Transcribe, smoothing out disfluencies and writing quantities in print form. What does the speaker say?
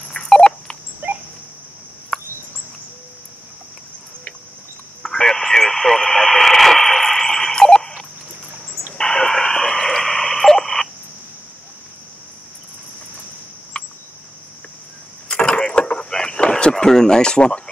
It's a pretty nice one.